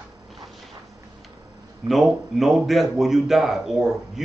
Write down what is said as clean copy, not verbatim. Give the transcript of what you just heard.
No death will you die, or